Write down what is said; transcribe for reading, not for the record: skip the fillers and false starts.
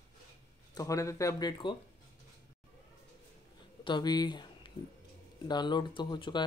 तो होने देते हैं अपडेट को। तो अभी डाउनलोड तो हो चुका है।